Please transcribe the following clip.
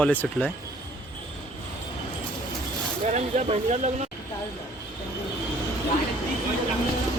College सुटलं आहे.